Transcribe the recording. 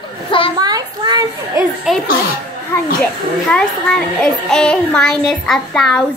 So my slime is A plus 100. Her slime is A minus 1,000.